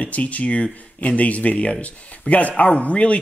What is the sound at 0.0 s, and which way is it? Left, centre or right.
Speech, left.